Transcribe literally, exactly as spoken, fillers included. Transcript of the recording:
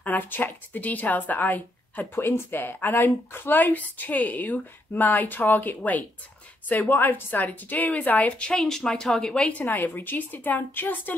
And I've checked the details that I had put into there, and I'm close to my target weight. So what I've decided to do is I have changed my target weight and I have reduced it down just a